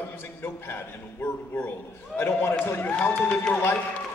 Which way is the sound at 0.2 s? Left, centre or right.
Left.